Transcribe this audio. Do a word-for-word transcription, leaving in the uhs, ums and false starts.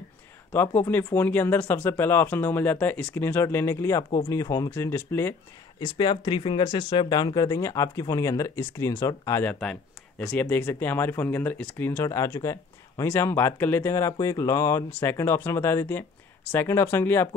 तो आपको अपने फ़ोन के अंदर सबसे पहला ऑप्शन मिल जाता है स्क्रीनशॉट लेने के लिए। आपको अपनी home screen display, इस पर आप थ्री फिंगर से स्वाइप डाउन कर देंगे, आपके फ़ोन के अंदर स्क्रीनशॉट आ जाता है। जैसे आप देख सकते हैं हमारे फ़ोन के अंदर स्क्रीनशॉट आ चुका है। वहीं से हम बात कर लेते हैं, अगर आपको एक long second option बता देते हैं। सेकंड ऑप्शन के लिए आपको।